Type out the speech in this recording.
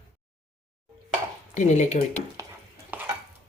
ടിന്നിലേക്ക് ഒഴിക്കും.